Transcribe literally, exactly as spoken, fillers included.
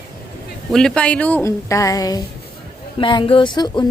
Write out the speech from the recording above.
ఉల్లిపాయలు ఉంటాయి, మ్యాంగోస్.